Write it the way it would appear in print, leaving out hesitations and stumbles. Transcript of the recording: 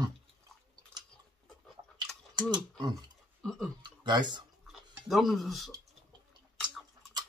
Guys. Don't move this.